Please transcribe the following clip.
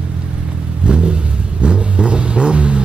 (no speech)